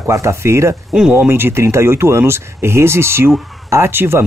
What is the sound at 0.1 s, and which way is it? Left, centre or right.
Speech, right.